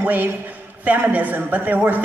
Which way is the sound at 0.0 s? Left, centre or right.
Right.